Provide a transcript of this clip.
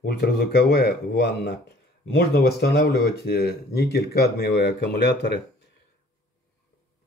Ультразвуковая ванна. Можно восстанавливать никель-кадмиевые аккумуляторы.